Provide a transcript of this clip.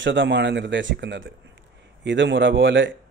ഔഷധമാണ് നിർദ്ദേശിക്കുന്നത്. ഇത് മുറപോലെ.